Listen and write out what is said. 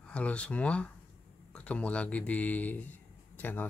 Halo semua, ketemu lagi di channel.